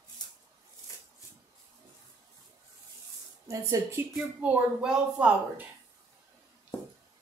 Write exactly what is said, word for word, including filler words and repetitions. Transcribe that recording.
And it said, keep your board well floured.